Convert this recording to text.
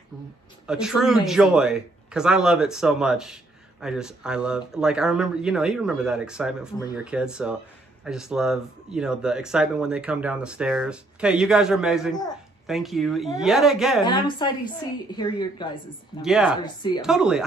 a true joy because I love it so much. I love, like, I remember, you know, you remember that excitement from when you were kids. So I just love, you know, the excitement when they come down the stairs. Okay, you guys are amazing. Thank you yet again. And I'm excited to hear your guys' memories. Yeah, or see them. Totally.